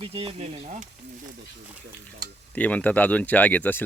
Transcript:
ते म्हणतात अजून चहा घ्यायचा असेल.